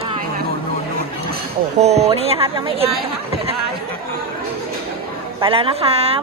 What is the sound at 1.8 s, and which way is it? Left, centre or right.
Speech, centre.